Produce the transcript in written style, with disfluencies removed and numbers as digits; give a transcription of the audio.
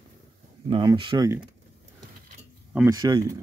Now I'm going to show you. I'm going to show you.